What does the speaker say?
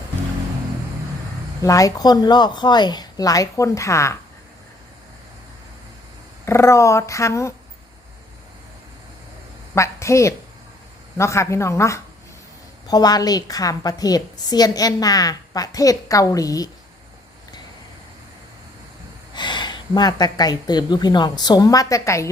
หลายคนรอคอย หลายคนถ่า รอทั้งประเทศเนาะค่ะพี่น้องเนาะ เพราะว่าเลขข้ามประเทศ เซียนแอนนา ประเทศเกาหลี มาแต่ไกลเติบอยู่พี่น้อง สมมาแต่ไกล